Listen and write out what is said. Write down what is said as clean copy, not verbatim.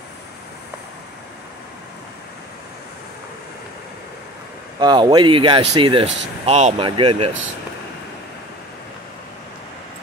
Oh, wait till you guys see this. Oh, my goodness.